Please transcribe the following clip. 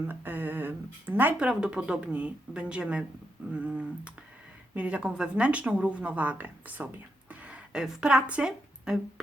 Najprawdopodobniej będziemy mieli taką wewnętrzną równowagę w sobie. W pracy.